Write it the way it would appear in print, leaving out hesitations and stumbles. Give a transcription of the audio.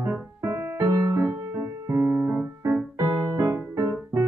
(no speech)